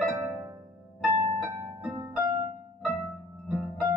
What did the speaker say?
(no speech)